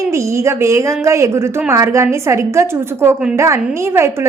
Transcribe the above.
ఈగ వేగంగా ఎగురుతూ మార్గాన్ని సరిగ్గా చూసుకోకుండా అన్ని వైపులా.